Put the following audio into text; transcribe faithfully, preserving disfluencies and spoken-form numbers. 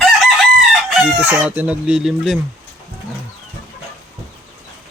Dito sa atin naglilimlim. Ayan.